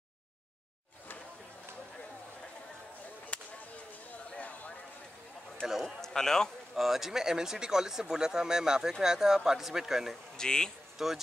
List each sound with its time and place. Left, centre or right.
3.3 s a sound: left
5.7 s speech: centre
5.9 s a man's voice: centre
6.7 s speech: centre
10.3 s speech: centre
11.0 s speech: centre